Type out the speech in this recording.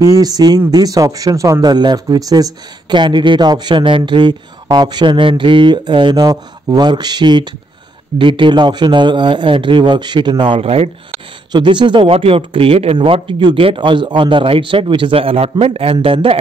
Be seeing these options on the left, which says candidate option entry, worksheet, detailed option entry worksheet and all, right? So this is the what you have to create, and what you get is on the right side, which is the allotment and then the